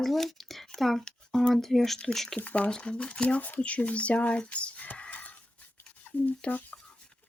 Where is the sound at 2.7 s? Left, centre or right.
Centre.